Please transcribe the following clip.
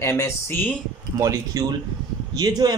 MHC molecule. ये जो